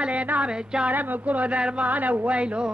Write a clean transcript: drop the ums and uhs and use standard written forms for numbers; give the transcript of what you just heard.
Lê nabê çare min kur û derman e weylo.